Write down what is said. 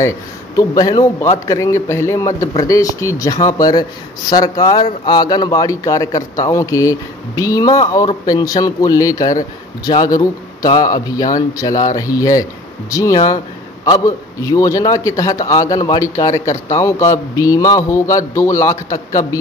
है। तो बहनों, बात करेंगे पहले मध्य प्रदेश की, जहां पर सरकार आंगनबाड़ी कार्यकर्ताओं के बीमा और पेंशन को लेकर जागरूकता अभियान चला रही है। जी हां, अब योजना के तहत आंगनबाड़ी कार्यकर्ताओं का बीमा होगा, 2 लाख तक का।